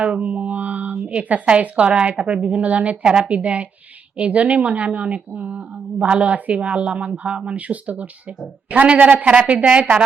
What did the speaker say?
Exercise করায়, তারপরে বিভিন্ন ধরনের থেরাপি দেয়। এই জন্যই মনে হয় আমি অনেক ভালো আছি বা আল্লাহ আমাকে মানে সুস্থ করছে। এখানে যারা থেরাপি দেয় তারা।